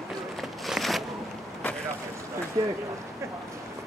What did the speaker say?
Thank you.